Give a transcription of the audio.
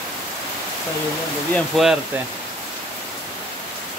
Está lloviendo bien fuerte.